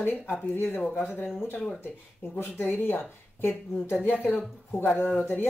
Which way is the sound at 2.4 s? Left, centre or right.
Left.